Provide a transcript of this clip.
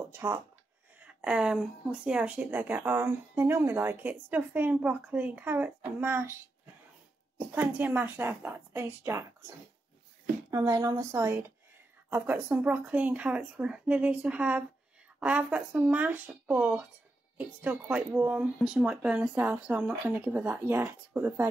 Top. We'll see how they get on. They normally like it. Stuffing, broccoli and carrots and mash. There's plenty of mash left. That is Jack's. And then on the side, I've got some broccoli and carrots for Lily to have. I have got some mash, but it's still quite warm. She might burn herself, so I'm not going to give her that yet. But the veg.